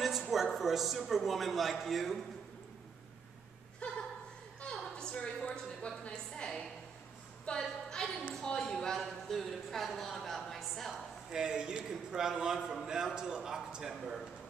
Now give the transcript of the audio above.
It's work for a superwoman like you. Oh, I'm just very fortunate, what can I say? But I didn't call you out of the blue to prattle on about myself. Hey, you can prattle on from now till October.